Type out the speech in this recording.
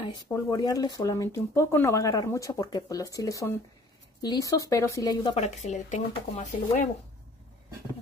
A espolvorearle solamente un poco, no va a agarrar mucha porque pues, los chiles son lisos, pero sí le ayuda para que se le detenga un poco más el huevo.